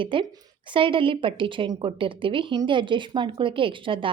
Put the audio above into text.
ಸೈಡಲ್ಲಿ ಪಟ್ಟಿ ಚೈನ್ ಕೊಟ್ಟಿರ್ತೀವಿ. ಹಿಂದೆ ಅಡ್ಜಸ್ಟ್ ಮಾಡ್ಕೊಳ್ಳೋಕ್ಕೆ ಎಕ್ಸ್ಟ್ರಾ.